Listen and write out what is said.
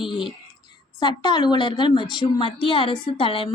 சட்ட அலுவலர்கள் மற்றும் மத்திய அரசு தலைமை.